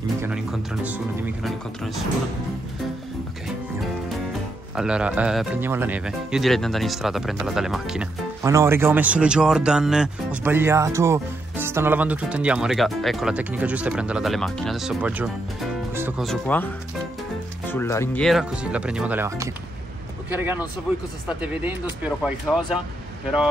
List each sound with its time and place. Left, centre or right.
0.2 s speech: centre
4.7 s speech: centre
22.5 s speech: centre